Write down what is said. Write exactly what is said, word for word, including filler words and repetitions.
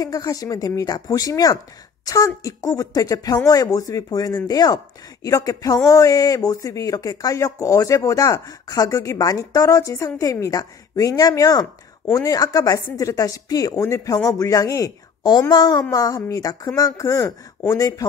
생각하시면 됩니다. 보시면 천 입구부터 이제 병어의 모습이 보였는데요. 이렇게 병어의 모습이 이렇게 깔렸고 어제보다 가격이 많이 떨어진 상태입니다. 왜냐면 오늘 아까 말씀드렸다시피 오늘 병어 물량이 어마어마합니다. 그만큼 오늘 병